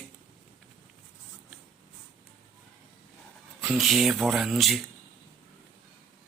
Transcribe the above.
A board 5.